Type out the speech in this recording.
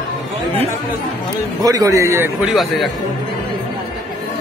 ঘড়ি ঘড়ি, এই ঘড়িও আছে দেখো।